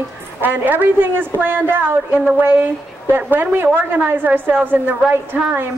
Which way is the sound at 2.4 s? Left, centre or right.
Right.